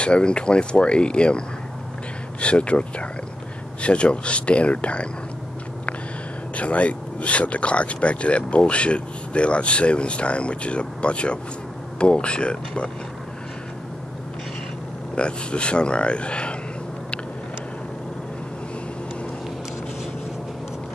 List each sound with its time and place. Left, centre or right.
0.0 s speech: centre
2.4 s speech: left
6.5 s speech: left
15.1 s speech: left